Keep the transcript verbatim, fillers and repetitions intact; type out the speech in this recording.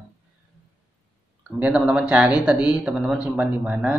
Kemudian teman-teman cari tadi teman-teman simpan di mana.